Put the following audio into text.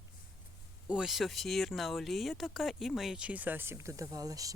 Ось ефірна олія така і миючий засіб додавала ще.